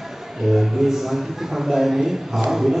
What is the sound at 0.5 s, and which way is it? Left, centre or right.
A man's voice, centre.